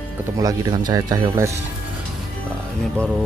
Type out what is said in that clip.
Ketemu lagi dengan saya Cahyo Flash. Nah, ini baru